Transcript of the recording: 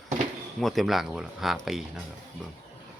งัวเต็มร่างพุ่นละ 5 ปีนะครับ เบิ่ง